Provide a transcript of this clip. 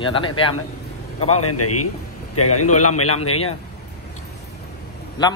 Nhà dán lại tem đấy. Các bác lên để ý, kể cả những đôi 515 thế nhá.